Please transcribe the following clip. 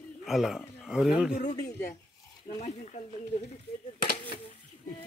ಅಲ್ಲ, ಅವ್ರಿಗೆ ರೂಢಿ. ರೂಢಿ ಇದೆ. ನಮ್ಮ ಅಜ್ಜನ ಕಾಲದಿಂದ ಹಿಡಿತಾ ಇದ್ದದ್ದು.